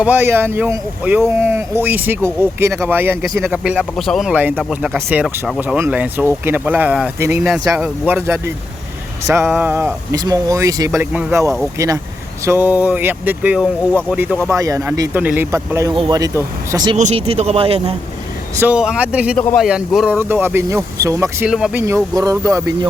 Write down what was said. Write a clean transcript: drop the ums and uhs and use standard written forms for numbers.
Kabayan, yung OEC ko okay na, kabayan, kasi naka-fill up ako sa online tapos naka-xerox ako sa online. So okay na pala. Tiningnan sa gwardiya sa mismong OEC, balik manggagawa, okay na. So i-update ko yung OWWA ko dito, kabayan. Andito, nilipat pala yung OWWA dito. Sa Cebu City to, kabayan, ha. So ang address dito, kabayan, Gorordo Avenue. So Maxilom Avenue, Gorordo Avenue.